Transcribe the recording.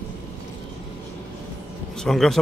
So hanggang sa